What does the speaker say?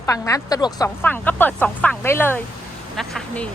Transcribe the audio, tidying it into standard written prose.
ฝั่งนั้นสะดวกสองฝั่งก็เปิดสองฝั่งได้เลยนะคะนี่